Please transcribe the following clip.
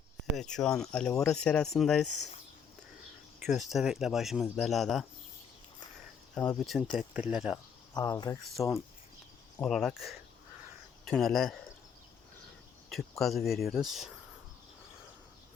Evet, şu an aloe vera serasındayız. Köstebekle başımız belada. Ama bütün tedbirleri aldık. Son olarak tünele tüp gazı veriyoruz.